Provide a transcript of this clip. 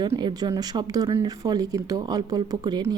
এর জন্য সব ধরনের ফলই কিন্তু অল্প অল্প করে নিয়ে।